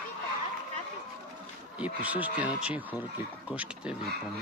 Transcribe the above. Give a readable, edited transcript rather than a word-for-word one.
И по същия начин хората и кокошките, вие помните,